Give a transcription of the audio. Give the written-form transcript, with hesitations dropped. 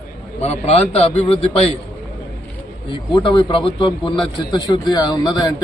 మన ప్రాంత అభివృద్ధిపై ఈ కూటమి ప్రభుత్వంకు ఉన్న చిత్తశుద్ధి ఉన్నది అంటే.